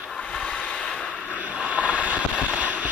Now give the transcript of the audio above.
(no speech)